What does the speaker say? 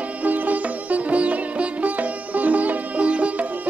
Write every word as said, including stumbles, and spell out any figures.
(no speech)